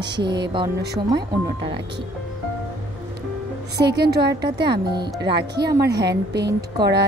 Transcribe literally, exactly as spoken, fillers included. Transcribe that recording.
মাসে বা অন্য সময় অন্যটা রাখি। সেকেন্ড ড্রয়ারটাতে আমি রাখি আমার হ্যান্ড পেইন্ট করা।